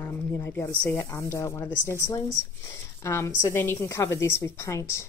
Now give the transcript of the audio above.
You may be able to see it under one of the stencilings. So then you can cover this with paint.